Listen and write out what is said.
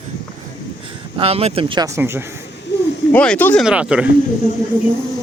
А ми тим часом вже. Ой, тут генератори.